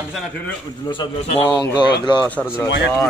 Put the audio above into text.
Monggo dlosor-dlosor.